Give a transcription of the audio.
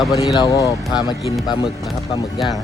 วันนี้เราก็พามากินปลาหมึกนะครับปลาหมึกย่าง